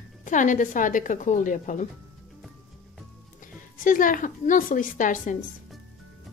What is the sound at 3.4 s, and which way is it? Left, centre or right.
A woman's voice, left.